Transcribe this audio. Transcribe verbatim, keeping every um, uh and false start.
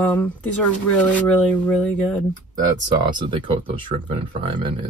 Um, these are really, really, really good. That sauce that they coat those shrimp in and fry them in.